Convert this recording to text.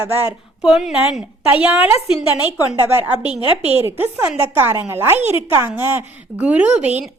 பொன்னன் தயாள சிந்தனை கொண்டவர் அப்படிங்கிற பேருக்கு சொந்தக்காரங்களா இருக்காங்க. குருவின்